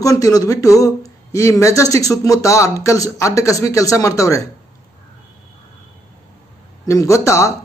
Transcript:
ತಿನ್ನೋದು ಬಿಟ್ಟು ಈ ಮೆಜೆಸ್ಟಿಕ್ ಸುತ್ತಮುತ್ತ ಅಡ್ಡ ಕಸ್ಬಿ ಕೆಲಸ ಮಾಡ್ತವ್ರೆ. ನಿಮ್ಗೆ ಗೊತ್ತಾ?